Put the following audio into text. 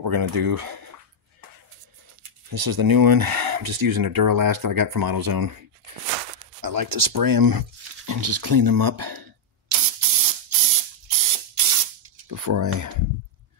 We're gonna do, this is the new one. I'm just using a Duralast that I got from AutoZone. I like to spray them and just clean them up before I